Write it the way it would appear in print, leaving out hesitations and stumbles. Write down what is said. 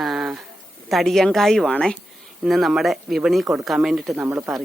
തടിയങ്കായുമാണേ. ഇന്ന് നമ്മുടെ വിപണി കൊടുക്കാൻ വേണ്ടിയിട്ട് നമ്മൾ.